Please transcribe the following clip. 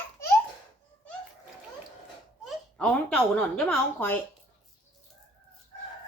เอาของเจ้านอนอย่ามาเอาของข่อย